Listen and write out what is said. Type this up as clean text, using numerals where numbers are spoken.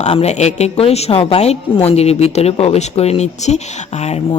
আমরা এক এক করে সবাই মন্দিরের ভিতরে প্রবেশ করে নিচ্ছি। আর।